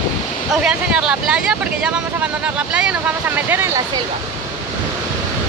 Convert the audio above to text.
Os voy a enseñar la playa porque ya vamos a abandonar la playa y nos vamos a meter en la selva.